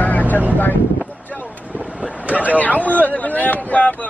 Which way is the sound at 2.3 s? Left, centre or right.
Left.